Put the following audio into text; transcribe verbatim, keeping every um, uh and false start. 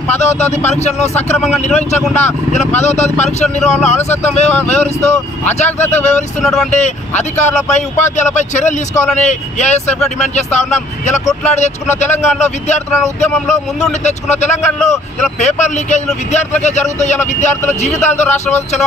పదవ తరగతి పరీక్షలను సక్రమంగా నిర్వహించకుండా ఇలా పదవ తరగతి పరీక్షల నిర్వహణలో అలసత్వం వ్యవహరిస్తూ అజాగ్రత్త వ్యవహరిస్తున్నటువంటి అధికారులపై, ఉపాధ్యాయులపై చర్యలు తీసుకోవాలని ఏఐఎస్ఎఫ్గా డిమాండ్ చేస్తా ఉన్నాం. ఇలా కొట్లాడి తెచ్చుకున్న తెలంగాణలో విద్యార్థుల ఉద్యమంలో ముందుండి తెచ్చుకున్న తెలంగాణలో ఇలా పేపర్ లీకేజీలు విద్యార్థులకే జరుగుతాయి. ఇలా విద్యార్థుల జీవితాలతో రాష్ట్ర.